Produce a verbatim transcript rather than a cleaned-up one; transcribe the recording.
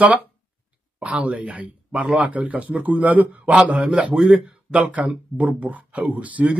Waxaan leeyahay baarlamaanka markaas markuu yimaado waxaad dhahdeen madaxweyne dalkan burbur ha u horseedi.